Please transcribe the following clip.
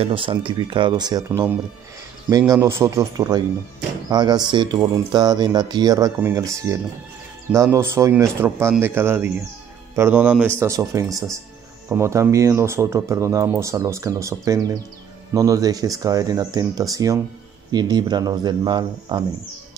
Santificado sea tu nombre. Venga a nosotros tu reino. Hágase tu voluntad en la tierra como en el cielo. Danos hoy nuestro pan de cada día. Perdona nuestras ofensas, como también nosotros perdonamos a los que nos ofenden. No nos dejes caer en la tentación y líbranos del mal. Amén.